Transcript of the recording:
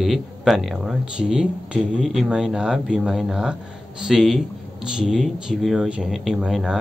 ပတ်နေတာပေါ့နော်။ G D E minor B minor C G G ပြီးလို့ရှိရင် A minor။